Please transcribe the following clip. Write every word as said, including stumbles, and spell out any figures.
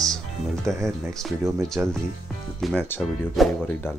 मिलता है next video में जल्द ही, क्योंकि मैं अच्छा वीडियो के लिए और एक डाल।